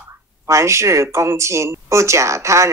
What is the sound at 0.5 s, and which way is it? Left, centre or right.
Speech, right.